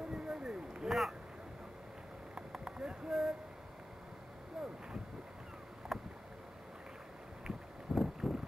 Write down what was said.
Ready, ready. Ja. Get set. Go.